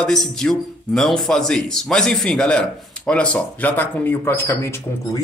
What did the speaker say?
Decidiu não fazer isso. Mas enfim, galera, olha só, já tá com o ninho praticamente concluído.